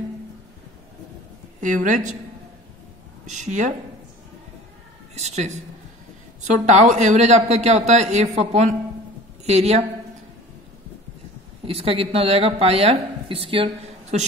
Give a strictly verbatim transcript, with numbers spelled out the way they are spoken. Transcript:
Average shear stress. So tau average आपका क्या होता है, F upon area, इसका कितना हो जाएगा पाई are square. So.